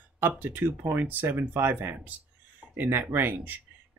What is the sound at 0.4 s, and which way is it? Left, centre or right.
Speech, right.